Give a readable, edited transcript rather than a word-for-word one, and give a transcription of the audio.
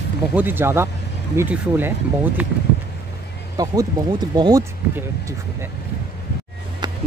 बहुत ही ज़्यादा ब्यूटीफुल है, बहुत ही बहुत बहुत बहुत ब्यूटीफुल है।